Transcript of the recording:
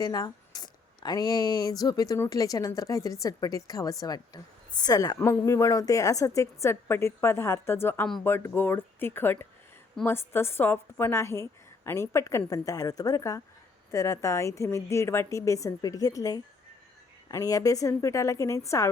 ना आणि झोपेतून उठल्याच्या नंतर काहीतरी चटपटीत खावंसं वाटतं. चला मग मी बनवते असाच एक चटपटीत पदार्थ जो आंबट, गोड, तिखट, मस्त सॉफ्ट पण आहे आणि पटकन पण तयार होतं बरं का. तर आता इथे मी 1.5 वाटी बेसन पीठ घेतले आणि या बेसन पिठाला की नाही चाळून.